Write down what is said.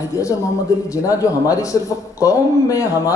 आज़म मोहम्मद अली जिन्ना जो हमारी सिर्फ कौम में हमारे।